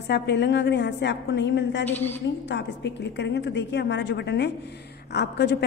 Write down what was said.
से आप ले लेंगे। अगर यहाँ से आपको नहीं मिलता है देखने के लिए तो आप इस पर क्लिक करेंगे तो देखिए हमारा जो बटन है आपका जो।